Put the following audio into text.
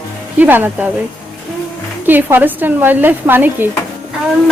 কি বানাতে হবে? কি forest and wild life মানে কি?